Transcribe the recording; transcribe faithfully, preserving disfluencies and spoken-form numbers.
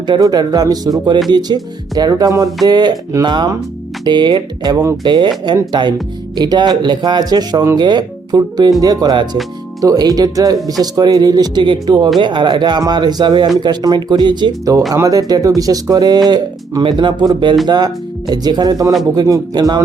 Tattoo ট্যাটুটা আমি শুরু করে দিয়েছি। ট্যাটুটার মধ্যে নাম, ডেট এবং day and time এটা লেখা আছে, সঙ্গে ফুটপ্রিন্ট দিয়ে করা আছে। তো এই ট্যাটুটা বিশেষ করে রিয়েলিস্টিক একটু হবে, আর এটা আমার হিসাবে আমি কাস্টমাইজ করিয়েছি। তো আমাদের ট্যাটু বিশেষ করে মেদিনীপুর, বেলদা, যেখানে তোমরা বুকিং নাও।